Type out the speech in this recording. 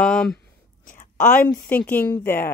I'm thinking that.